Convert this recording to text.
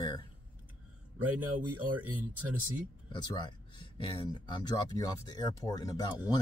Right now we are in Tennessee. That's right. And I'm dropping you off at the airport in about 1